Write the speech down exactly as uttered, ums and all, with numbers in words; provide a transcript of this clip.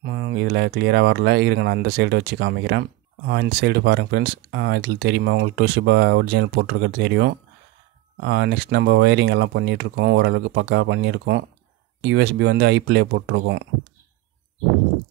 இதில் கிளியராக வரல, இருங்க நான் அந்த சைடு வச்சு காமிக்கிறேன். இந்த சைடு பாருங்கள் ஃப்ரெண்ட்ஸ், இதில் தெரியுமா உங்களுக்கு டோஷிபா ஒரிஜினல் போட்டிருக்கிறது தெரியும். நெக்ஸ்ட் நம்ம ஒயரிங் எல்லாம் பண்ணிகிட்ருக்கோம், ஓரளவுக்கு பக்காவாக பண்ணியிருக்கோம். யூஎஸ்பி வந்து ஐப்ளே போட்டிருக்கோம்.